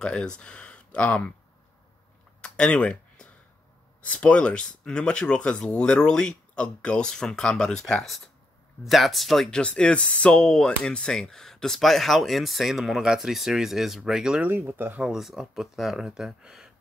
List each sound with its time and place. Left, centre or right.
0.0 s speech: centre
2.4 s a sound: centre
4.0 s speech: centre
9.6 s speech: centre
14.4 s speech: right
15.0 s speech: centre